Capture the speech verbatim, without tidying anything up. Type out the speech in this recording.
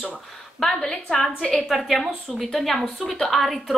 Insomma, bando alle ciance e partiamo subito, andiamo subito a ritrovare.